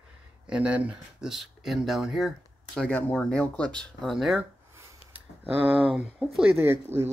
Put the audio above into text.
And then this end down here. So I got more nail clips on there. Hopefully they